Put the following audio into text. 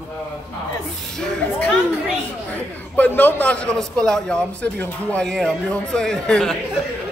It's concrete. But no knowledge is gonna spill out, y'all. I'm still being who I am. You know what I'm saying?